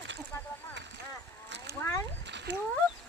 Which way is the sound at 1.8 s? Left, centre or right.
Left.